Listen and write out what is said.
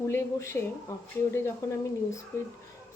স্কুলে বসে অফ পিরিয়ডে যখন আমি নিউজ ফিড।